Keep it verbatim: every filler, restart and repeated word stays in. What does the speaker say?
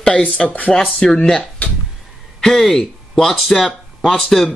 Face across your neck. Hey, watch that, watch the